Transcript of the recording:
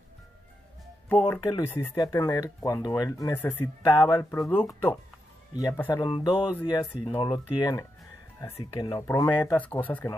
Porque lo hiciste atender cuando él necesitaba el producto. Y ya pasaron 2 días y no lo tiene. Así que no prometas cosas que no.